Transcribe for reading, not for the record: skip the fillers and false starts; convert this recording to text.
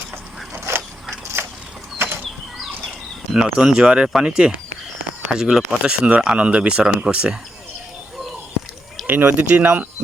নতুন জোয়ারের পানিতে হাঁসগুলো কত সুন্দর আনন্দ বিচরণ করছে। এই নদীটির নাম